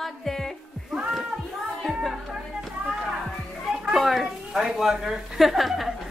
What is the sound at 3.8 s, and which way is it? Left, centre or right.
Speech, centre.